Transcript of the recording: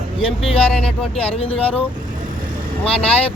MP గారైనటువంటి Arvind గారు, మా నాయకుడు.